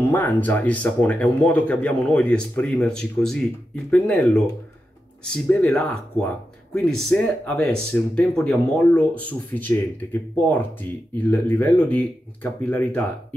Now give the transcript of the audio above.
Mangia il sapone, è un modo che abbiamo noi di esprimerci così. Il pennello si beve l'acqua, quindi se avesse un tempo di ammollo sufficiente che porti il livello di capillarità